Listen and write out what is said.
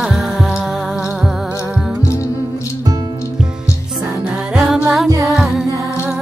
Sanará mañana.